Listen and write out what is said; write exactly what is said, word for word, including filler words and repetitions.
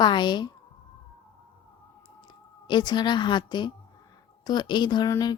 পায়ে, এছাড়া হাতে। তো এই ধরনের।